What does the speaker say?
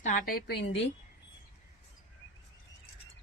Start అయిపోయింది.